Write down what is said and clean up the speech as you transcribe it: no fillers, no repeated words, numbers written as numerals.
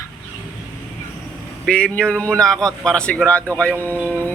PM nyo muna ako para sigurado kayong.